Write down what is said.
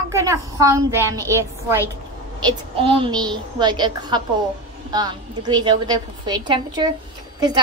Not gonna harm them if like it's only like a couple degrees over their preferred temperature, because